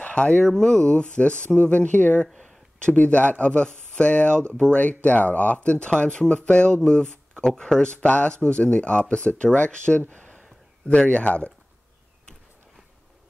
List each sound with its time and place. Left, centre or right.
0.0 s speech: left
10.0 s a sound: left
10.9 s speech: left